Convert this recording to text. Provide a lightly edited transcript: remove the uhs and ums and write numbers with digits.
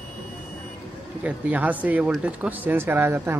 ठीक है। तो यहाँ से ये वोल्टेज को सेंस कराया जाता है।